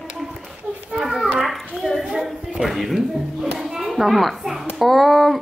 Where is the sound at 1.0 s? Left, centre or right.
Centre.